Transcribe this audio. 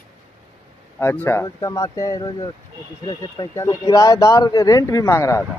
अच्छा। रोज कमाते हैं, रोज दूसरे से पैसा तो किराएदार रेंट भी मांग रहा था?